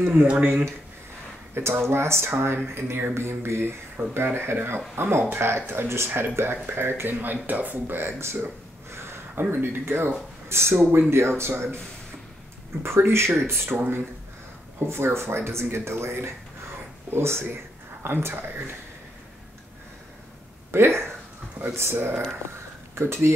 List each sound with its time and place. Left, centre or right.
0.1 s speech: centre
1.5 s speech: right
12.8 s speech: right
20.7 s speech: right